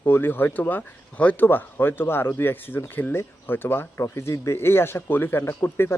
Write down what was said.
কোহলি হয়তোবা আরও 2-1 সিজন খেললে হয়তোবা ট্রফি জিতবে, এই আশা কোহলি ফ্যানরা করতেই পারে।